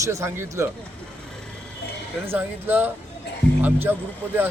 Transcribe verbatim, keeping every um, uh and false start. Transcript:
सांगितलं, त्यांनी सांगितलं आमच्या ग्रुपमध्ये.